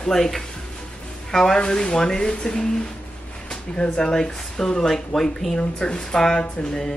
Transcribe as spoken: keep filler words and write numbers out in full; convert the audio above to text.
Like how I really wanted it to be, because I like spilled like white paint on certain spots and then.